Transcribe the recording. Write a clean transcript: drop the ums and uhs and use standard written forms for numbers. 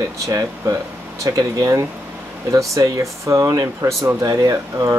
It checked, but check it again. It'll say your phone and personal data are